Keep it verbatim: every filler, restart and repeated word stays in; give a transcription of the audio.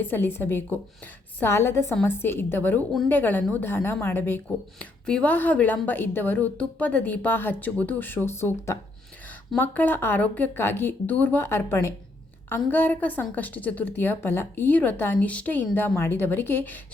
ಸಲ್ಲಿಸಬೇಕು. ಸಾಲದ ಸಮಸ್ಯೆ ಇದ್ದವರು ಉಂಡೆಗಳನ್ನು ದಾನ ಮಾಡಬೇಕು. ವಿವಾಹ ವಿಳಂಬ ಇದ್ದವರು ತುಪ್ಪದ ದೀಪ ಹಚ್ಚುವುದು ಸೂಕ್ತ. ಮಕ್ಕಳ ಆರೋಗ್ಯಕ್ಕಾಗಿ ದೂರ್ವ ಅರ್ಪಣೆ. ಅಂಗಾರಕ ಸಂಕಷ್ಟ ಚತುರ್ಥಿಯ ಫಲ. ಈ ವ್ರತ ನಿಷ್ಠೆಯಿಂದ ಮಾಡಿದವರಿಗೆ.